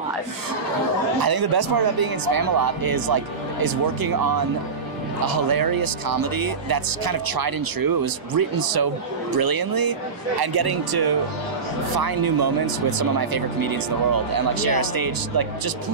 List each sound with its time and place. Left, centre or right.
1.2 s speech: right
5.2 s speech: right